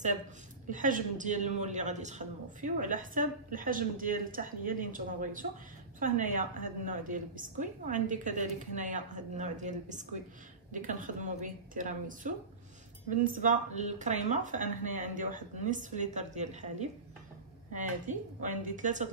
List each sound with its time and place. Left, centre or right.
0.7 s a man's voice: right
17.7 s a man's voice: right